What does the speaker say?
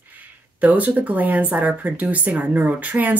Those are the glands that are producing our neurotransmitters.